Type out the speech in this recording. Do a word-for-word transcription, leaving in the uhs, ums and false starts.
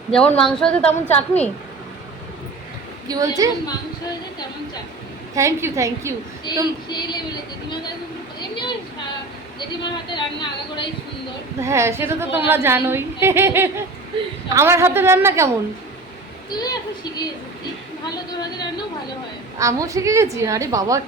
যেমন মাংস আছে তেমন চাটনি। কি বলছি? যেমন মাংস হয়েছে তেমন চাটনি। Thank you, thank you. সেই সেই লেভেলে জেঠিমা তো একদম পুরো- এমনিও জেঠিমার হাতে রান্না আগাগোড়াই সুন্দর। হ্যাঁ, সেটা তো তোমরা জানোই। আমার হাতের রান্না কেমন? তুই এখন শিখে এসেছিস, ভালো। তোর হাতে রান্নাও ভালো হয়। আমিও শিখে গেছি। আরে বাবা।